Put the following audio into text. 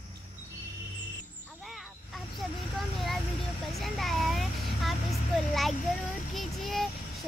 अगर आप सभी को मेरा वीडियो पसंद आया है, आप इसको लाइक ज़रूर कीजिए।